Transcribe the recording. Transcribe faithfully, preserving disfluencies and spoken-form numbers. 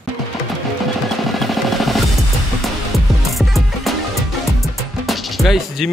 Guys, Jimmy.